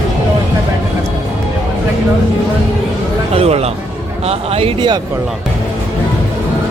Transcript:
അത് കൊള്ളാം, ആ ഐഡിയ കൊള്ളാം.